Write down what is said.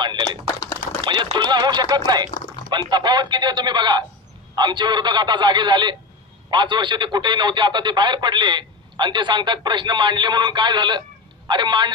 मांडलेले. म्हणजे तुलना होऊ शकत नाही, पण तफावत किती आहे तुम्ही बघा. आमचे विरोधक आता जागे झाले, 5 वर्ष ते कुठेही नव्हते, आता ते बाहेर पडले आणि ते सांगतात प्रश्न मांडले म्हणून काय झालं. अरे मांडले.